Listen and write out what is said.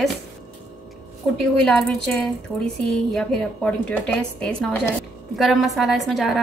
कुटी हुई लाल मिर्चें थोड़ी सी, या फिर according to your test, तेज़ ना हो जाए। गरम मसाला इसमें जा रहा।